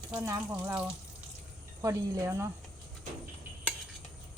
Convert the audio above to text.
เพราะน้ำของเรา พอดีแล้วเนาะ